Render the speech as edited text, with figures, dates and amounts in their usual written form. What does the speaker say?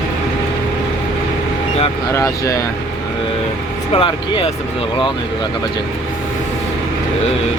Jak na razie z palarki jestem zadowolony, to taka będzie.